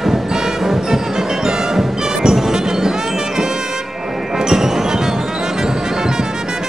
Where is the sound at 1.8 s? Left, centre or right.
Centre.